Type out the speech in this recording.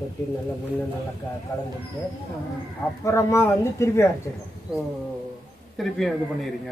கொட்டி நல்லா மண்ணை நல்லா கலந்துட்டு அப்புறமா வந்து திருப்பி அரைச்சிடுறோம். ஓ, திருப்பியும் இது பண்ணிடுறீங்க.